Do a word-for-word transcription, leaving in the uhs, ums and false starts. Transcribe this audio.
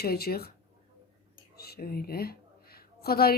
Yumuşacık. Şöyle. Bu kadar.